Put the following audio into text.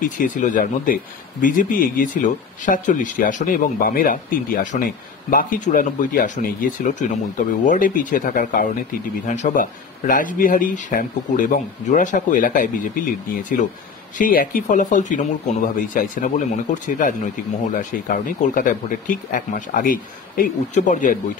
পিছিয়ে ছিল, যার মধ্যে বিজেপি এগিয়েছিল 47টি আসনে এবং বামেরা 3টি আসনে। বাকি 94টি আসনে এগিয়েছিল তৃণমূল। তবে ওয়ার্ডে পিছিয়ে থাকার কারণে 3টি বিধানসভা রাসবিহারী, শ্যামপুকুর এবং জোড়াসাঁকো এলাকায় বিজেপি লিড নিয়েছিল। সেই একই ফলাফল তৃণমূল কোনোভাবেই চাইছে না বলে মনে করছে রাজনৈতিক মহল। আর সেই কারণেই কলকাতায় ভোটের ঠিক এক মাস আগেই এই উচ্চ পর্যায়ের বৈঠক।